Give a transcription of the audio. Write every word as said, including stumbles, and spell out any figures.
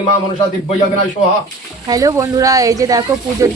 মা মনসা দিব্য যজ্ঞায় স্বাহা। হ্যালো বন্ধুরা, এই যে দেখো পুজোর।